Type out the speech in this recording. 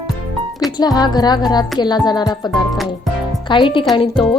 पिठलं हा घराघरात केला जाणारा पदार्थ आहे. काही ठिकाणी तो